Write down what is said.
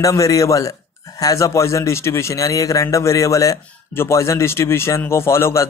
Random variable has a Poisson distribution, यानी एक random variable है जो पॉइसन डिस्ट्रीब्यूशन को फॉलो।